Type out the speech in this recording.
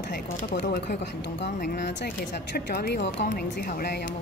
提過北部都會區個行動綱領啦，即係其實出咗呢個綱領之後呢，有冇？